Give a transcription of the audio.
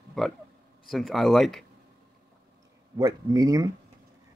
But since I like wet medium,